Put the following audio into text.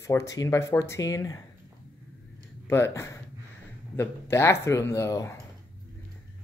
14 by 14. But the bathroom though,